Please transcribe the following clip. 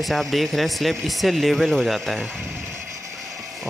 जैसे आप देख रहे हैं स्लैब इससे लेवल हो जाता है।